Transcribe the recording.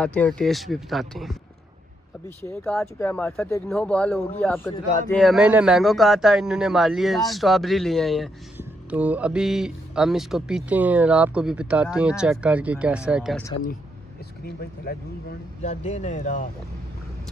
आते हैं और टेस्ट भी बताते हैं। अभी शेक आ चुका है हमारे साथ, एक नो बॉल होगी, आपको दिखाते हैं। हमें इन्हें मैंगो कहा था, इन्होंने हमारे लिए स्ट्रॉबेरी ले आए हैं। तो अभी हम इसको पीते हैं और आपको भी बताते हैं चेक करके कैसा है कैसा नहीं। आइसक्रीम भाई थला जूस।